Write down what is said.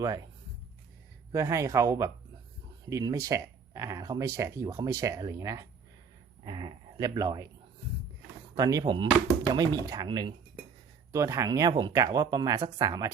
ด้วย เพื่อให้เขาแบบ ดินไม่แฉะ อาหารเขาไม่แฉะที่อยู่เขาไม่แฉะอะไรอย่างนี้นะ เรียบร้อย ตอนนี้ผมยังไม่มีอีกถังหนึ่ง ตัวถังเนี้ยผมกะว่าประมาณสัก3อา